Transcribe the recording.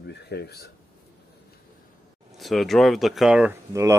Behaves. So I drive the car the last.